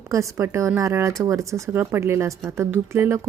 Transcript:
कसपटं, नारळाचं वरचं सगळं पडलेलं असतं. तर धुतलेलं.